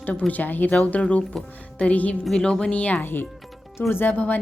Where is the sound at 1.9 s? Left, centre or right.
Left.